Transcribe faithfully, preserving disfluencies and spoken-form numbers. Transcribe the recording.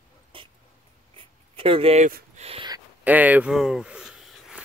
To live a.